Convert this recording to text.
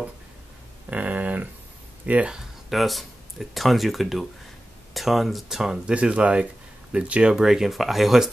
And yeah, there's tons you could do. Tons, tons. This is like the jailbreaking for iOS.